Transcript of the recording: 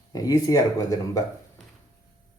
ஈஸியாக இருக்கும் இது ரொம்ப.